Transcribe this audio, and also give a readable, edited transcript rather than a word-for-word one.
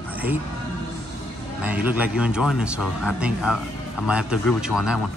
8? Man, you look like you're enjoying this, so I think I might have to agree with you on that one.